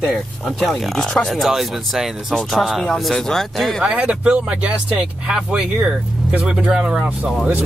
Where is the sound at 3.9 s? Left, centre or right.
Centre.